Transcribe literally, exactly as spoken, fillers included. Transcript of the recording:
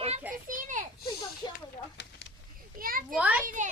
You have to see this. Please don't kill me though. You have to What? See this.